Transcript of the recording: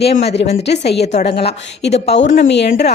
இதே மாதிரி வந்துட்டு செய்ய தொடங்கலாம். இது பௌர்ணமி என்று.